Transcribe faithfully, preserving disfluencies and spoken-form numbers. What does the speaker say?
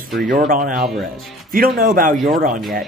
For Yordan Alvarez. If you don't know about Yordan yet,